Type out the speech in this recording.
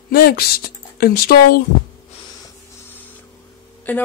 Next, install. And